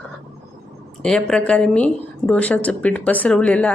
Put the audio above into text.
या प्रकारे मी डोशाचं पीठ पसरवलेलं.